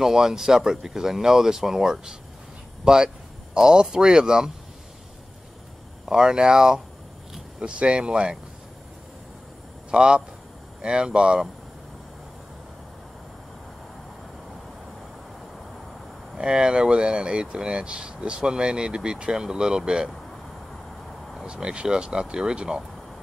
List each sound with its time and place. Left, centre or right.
0.0 s speech: centre
6.0 s speech: centre
9.8 s a man's voice: centre
16.3 s speech: centre
21.5 s speech: centre